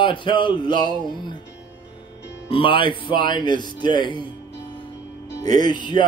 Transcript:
Alone. My finest day is